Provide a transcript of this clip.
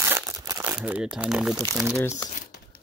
Hurt your tiny little fingers.